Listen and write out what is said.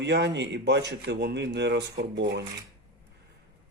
І бачите, вони не розфарбовані.